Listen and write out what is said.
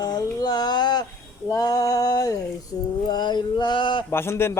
আল্লাহ লা ইলাহা ইল্লাল্লাহ। ভাষণ দেন।